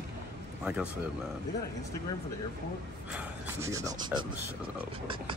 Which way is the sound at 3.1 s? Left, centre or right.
Centre.